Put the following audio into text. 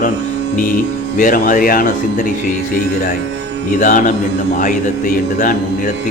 நீ வேறு மாதிரியான சிந்தனை செய்கிறாய். நிதானம் என்னும் ஆயுதத்தை என்றுதான் உன்னிடத்தில்.